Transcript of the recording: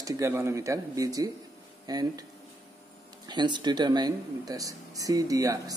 Galvanometer BG and hence determine the CDR.